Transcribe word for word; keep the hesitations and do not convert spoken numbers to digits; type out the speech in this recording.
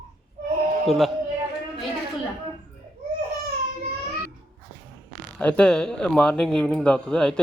కుల్లా. అయితే morning evening తాగుతుంది అయితే.